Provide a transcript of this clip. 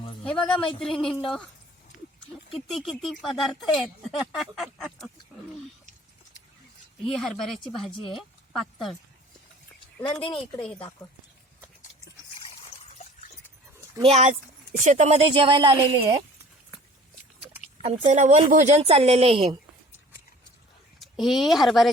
हे बघा मैत्रिणींनो, किती किती पदार्थ आहेत. ही हरभऱ्याची भाजी आहे पातळ. नंदिनी, इकडे हे दाखव. मी आज शेतामध्ये जेवायला आलेली आहे. आमचं ना वनभोजन चाललेलं आहे. ही हरभऱ्याची.